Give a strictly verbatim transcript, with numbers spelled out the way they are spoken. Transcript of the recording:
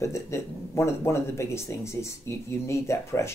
But the, the, one of the, one of the biggest things is you, you need that pressure.